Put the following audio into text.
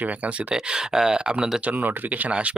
ভ্যাকান্সিতে আপনাদের জন্য নোটিফিকেশান আসবে।